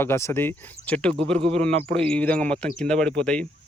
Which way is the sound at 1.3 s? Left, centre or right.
Right.